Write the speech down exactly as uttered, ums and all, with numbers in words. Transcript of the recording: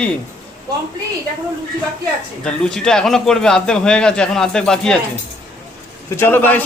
Complete, এখনো লুচি বাকি আছে। আচ্ছা, লুচিটা এখনো করবে, অর্ধেক হয়ে গেছে, এখন অর্ধেক বাকি আছে। তো চলো গাইস।